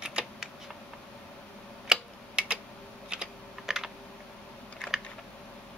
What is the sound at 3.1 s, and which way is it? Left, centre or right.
Typing, centre.